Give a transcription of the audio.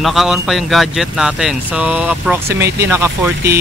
Naka-on pa yung gadget natin. So approximately naka 40